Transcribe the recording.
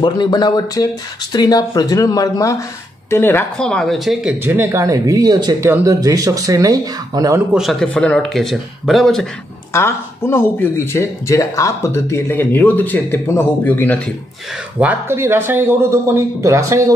રબરની બનાવટ છે. સ્ત્રીના પ્રજનન માર્ગમાં તેને રાખવામાં આવે છે કે જેને કારણે વીર્ય છે તે અંદર જઈ શકશે નહીં અને અંડકોષ સાથે ફલન અટકે છે. બરાબર છે. આ પુનઃ ઉપયોગી છે, જ્યારે આ પદ્ધતિ એટલે કે નિરોધ છે તે પુનઃ ઉપયોગી નથી. વાત કરીએ રાસાયણિક અવરોધકોની, તો રાસાયણિક